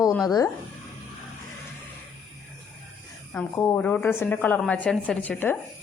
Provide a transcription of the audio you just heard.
പോകുന്നത്. നമുക്ക് ഓരോ ഡ്രസ്സിന്റെ കളർ മാച്ച് അനുസരിച്ചിട്ട്.